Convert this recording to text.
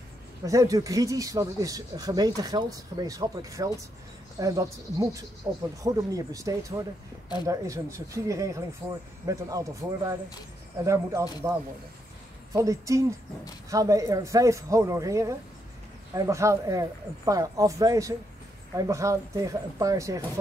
We zijn natuurlijk kritisch, want het is gemeentegeld, gemeenschappelijk geld. En dat moet op een goede manier besteed worden. En daar is een subsidieregeling voor met een aantal voorwaarden. En daar moet aan voldaan worden. Van die 10 gaan wij er 5 honoreren. En we gaan er een paar afwijzen. En we gaan tegen een paar zeggen van.